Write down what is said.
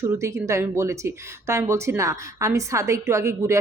শুরুতেই কিন্তু আমি বলেছি। তো আমি বলছি না, আমি ছাদে একটু আগে ঘুরে।